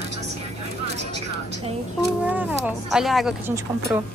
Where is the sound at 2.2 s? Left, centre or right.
Centre.